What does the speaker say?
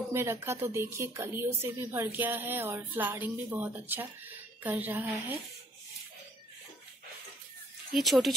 में रखा तो देखिए कलियों से भी भर गया है और फ्लावरिंग भी बहुत अच्छा कर रहा है। ये छोटी।